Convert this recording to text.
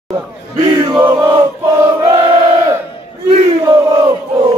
Milo lopove! Milo lopove!